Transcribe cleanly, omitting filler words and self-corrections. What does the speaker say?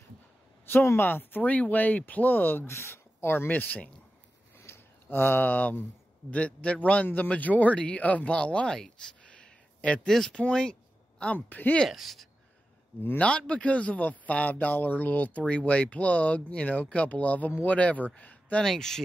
Some of my three-way plugs are missing. That run the majority of my lights. At this point, I'm pissed. Not because of a $5 little three-way plug, you know, a couple of them, whatever. That ain't shit.